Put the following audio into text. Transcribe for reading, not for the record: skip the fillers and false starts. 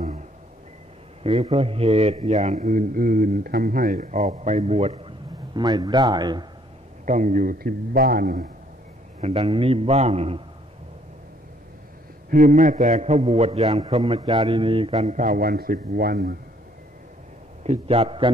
หรือเพราะเหตุอย่างอื่นๆทำให้ออกไปบวช ไม่ได้ ต้องอยู่ที่บ้าน ดังนี้บ้าง หรือแม้แต่เขาบวชอย่างพรหมจารินีกัน9 วัน 10 วัน ที่จัดกัน